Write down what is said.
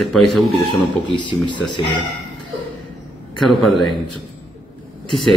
E poi i saluti che sono pochissimi stasera. Caro Padre Enzo, ti sei